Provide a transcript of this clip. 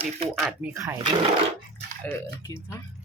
มีปูอัดมีไข่ด้วย เออ กินซะ